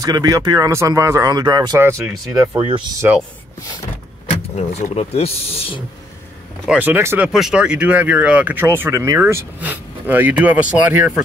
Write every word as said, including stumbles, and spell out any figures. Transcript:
It's gonna be up here on the sun visor on the driver's side, so you can see that for yourself. Now let's open up this. All right, so next to the push start, you do have your uh, controls for the mirrors. Uh, you do have a slot here for